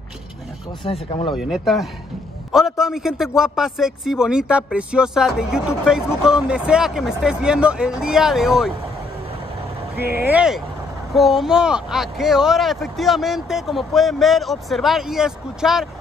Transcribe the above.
Buena cosa, sacamos la bayoneta. Hola a toda mi gente guapa, sexy, bonita, preciosa de YouTube, Facebook o donde sea que me estés viendo el día de hoy. ¿Qué? ¿Cómo? ¿A qué hora? Efectivamente, como pueden ver, observar y escuchar,